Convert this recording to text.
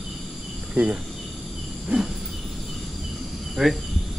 ठीक है। Ready?